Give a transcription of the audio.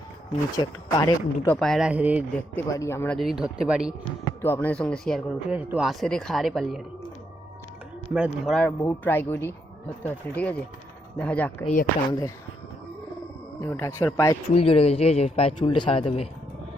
নিচে একটা কারে দুটো পায়রা আছে, দেখতে পারি আমরা, যদি ধরতে পারি তো আপনাদের সঙ্গে শেয়ার করবো, ঠিক আছে? তো আসে রে খারে পালিয়ে রে, আমরা ধরার বহু ট্রাই করি, ধরতে পারছি না, ঠিক আছে? দেখা যাক। এই একটা আমাদের দেখো ডাকছে, ওর পায়ের চুল জড়ে গেছে, ঠিক আছে? পায়ের চুলটা সারাতে হবে।